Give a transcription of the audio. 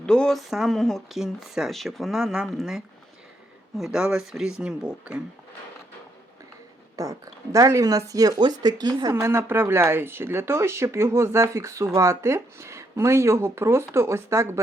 До самого кінця, щоб вона нам не гойдалась в різні боки. Так, далі в нас є ось такий саме направляючий. Для того, щоб його зафіксувати, ми його просто ось так.